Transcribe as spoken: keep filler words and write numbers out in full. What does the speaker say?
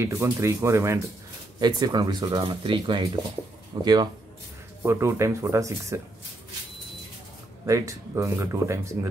எயிட்டுக்கும் த்ரீக்கும் reminder HCF கண்டுபிடிக்க சொல்கிறாங்க, த்ரீக்கும் எயிட்டுக்கும். ஓகேவா? இப்போ டூ டைம்ஸ் போட்டால் சிக்ஸு, ரைட்? இப்போ இங்கே டூ டைம்ஸ், இங்கே.